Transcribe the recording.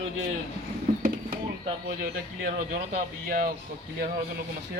ওই যে ফুল, তারপর যে ওটা ক্লিয়ার হওয়ার জড়তা ইয়া ক্লিয়ার হওয়ার জন্য কোনো।